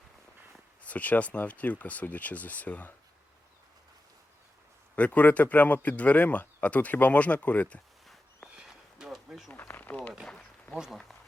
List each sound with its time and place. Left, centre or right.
0.8 s speech: left
4.9 s speech: left
8.5 s a sound: centre
9.5 s speech: left
10.8 s speech: centre